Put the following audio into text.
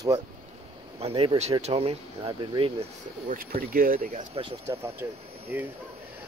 What my neighbors here told me, and I've been reading it, it works pretty good. They got special stuff out there that you can use.